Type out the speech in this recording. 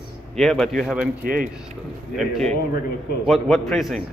Yeah, but you have MTA. MTA. Yeah, all regular clothes. What precinct?